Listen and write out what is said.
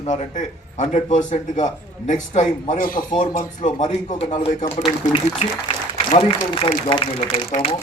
ఉన్నారంటే 100% గా next time మరి ఒక 4 మంత్స్ లో మరి ఇంకొక 40 కంపెనీలు పిలిపించి మరి ఇంకొకసారి జాబ్ మేళ పెడతాము.